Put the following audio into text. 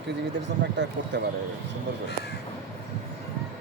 চাকরিজীবীদের জন্য একটা করতে পারে সুন্দর করে।